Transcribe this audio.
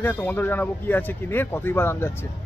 তোমাদের জানাবো কি আছে কি নিয়ে, কতই বা দাম যাচ্ছে।